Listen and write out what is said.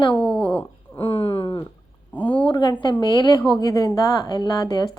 ನಾವು 3 ಗಂಟೆ ಮೇಲೆ ಹೋಗಿದ್ರಿಂದ ಎಲ್ಲ ದೇವಸ್ಥಾನ.